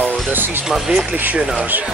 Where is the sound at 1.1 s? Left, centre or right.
Right.